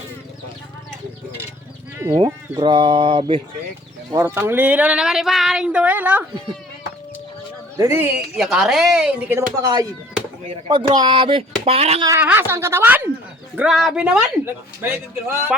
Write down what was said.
Oh, grabe. Kortang lino na naman ni paring Duel, oh. Dali, yakare, hindi ka na mapakay. Oh, grabe. Parang ahas ang katawan. Grabe naman.